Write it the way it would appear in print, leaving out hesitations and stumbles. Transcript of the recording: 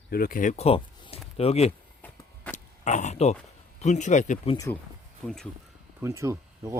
이렇게 했고, 또 여기 또 분추가 있어요. 분추 요거.